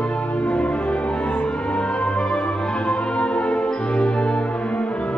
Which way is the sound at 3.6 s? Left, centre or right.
Left.